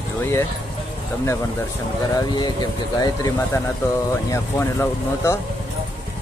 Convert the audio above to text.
જોઈએ, તમને પણ દર્શન કરાવીએ, કેમ કે ગાયત્રી માતાના તો અહીંયા ફોન એલાઉડ નહોતો.